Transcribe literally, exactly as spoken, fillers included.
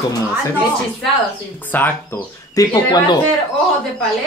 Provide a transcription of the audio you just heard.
Como se dice. Hechizado, así. Exacto. Tipo cuando... Va a hacer ojos de paleta.